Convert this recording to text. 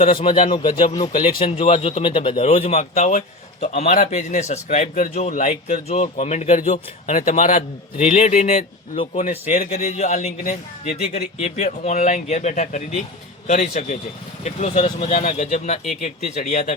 સરસ મજાનું ગજબનું કલેક્શન જોવા જો તમે દરરોજ માગતા હોય તો અમારા પેજને સબસ્ક્રાઇબ કરજો, લાઇક કરજો, કોમેન્ટ કરજો અને તમારા રિલેટિવને લોકોને શેર કરી દેજો આ લિંકને, જેથી કરી એ પણ ઓનલાઈન ઘેર બેઠા ખરીદી કરી શકે છે. કેટલું સરસ મજાના ગજબના એક એકથી ચડિયાતા.